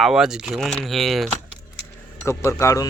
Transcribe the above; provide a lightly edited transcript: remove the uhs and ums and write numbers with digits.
आवाज घेऊन हे कप्पर काढून.